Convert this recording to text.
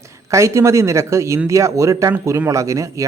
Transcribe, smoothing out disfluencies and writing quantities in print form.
കയറ്റുമതി നിരക്ക് ഇന്ത്യ ഒരു ടൺ കുരുമുളകിന്